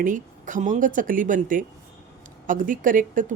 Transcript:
आणि खमंग चकली बनते. अगदी करेक्ट.